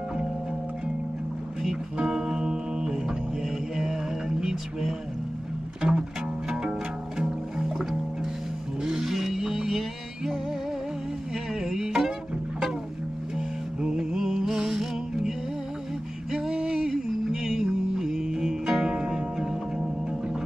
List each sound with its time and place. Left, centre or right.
2.0 s music: centre
7.2 s music: centre
11.6 s music: centre
13.7 s music: centre